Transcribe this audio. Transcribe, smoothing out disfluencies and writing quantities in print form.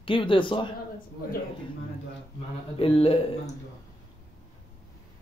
كيف بده يصح؟ معنى دعاء. معنى.